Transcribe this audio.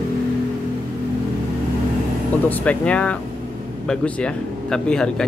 Untuk speknya bagus ya, tapi harganya.